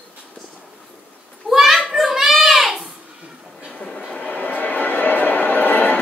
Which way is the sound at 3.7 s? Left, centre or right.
Centre.